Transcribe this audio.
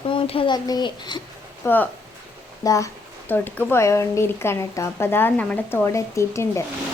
ഇപ്പോൾ ഇതാ തോട്ടിക്ക് പോയോണ്ടിരിക്കുകയാണ് കേട്ടോ. അപ്പോൾ അതാ നമ്മുടെ തോട് എത്തിയിട്ടുണ്ട്.